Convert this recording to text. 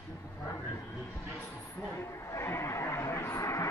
Primary just before.